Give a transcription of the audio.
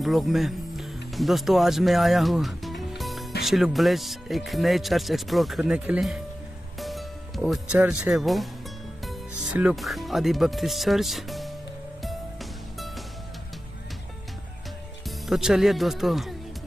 Blog में। दोस्तों आज मैं आया हूँ शिलुक विलेज एक नए चर्च एक्सप्लोर करने के लिए। वो चर्च है वो सिलुक आदि बैप्टिस्ट चर्च। तो चलिए दोस्तों।